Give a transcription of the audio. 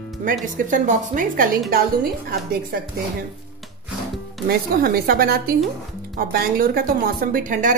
मैं description box में इसका लिंक डाल दूंगी, आप देख सकते हैं। मैं इसको हमेशा बनाती हूँ और बैंगलोर का तो मौसम भी ठंडा।